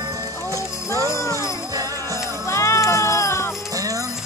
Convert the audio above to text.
Oh my! Wow!